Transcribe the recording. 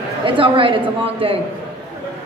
It's all right, it's a long day.